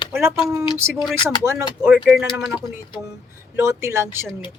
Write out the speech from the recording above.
Wala pang siguro isang buwan, nag-order na naman ako nitong Lotte Luncheon Meat.